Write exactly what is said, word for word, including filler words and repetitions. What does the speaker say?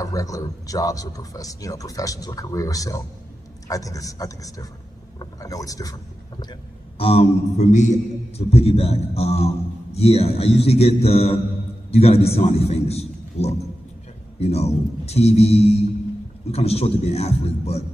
Regular jobs or profess, you know, professions or careers. So I think it's I think it's different. I know it's different. Yeah. Um, for me, to piggyback, um, yeah, I usually get the you gotta be somebody famous look. You know, T V, I'm kinda short to be an athlete, but